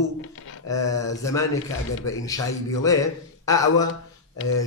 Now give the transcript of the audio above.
زمانێک کە ئەگەر بە ئینشایی بیڵێ ئەوە.